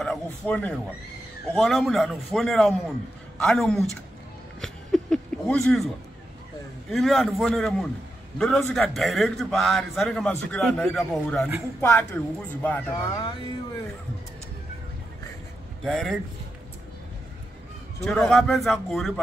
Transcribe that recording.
Kana kufonerwa, ukaona munhu anofonera munhu anomutya, ukuzvinzwa? Ini handifonere munhu, ndotosvika direct paari, sanenge masvikiro andaita pauri, handikukwate, ukuzvibata. Aiwe. Direct, chero ukapedza gore.